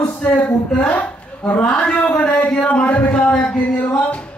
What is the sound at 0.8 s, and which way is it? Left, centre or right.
Speech, left.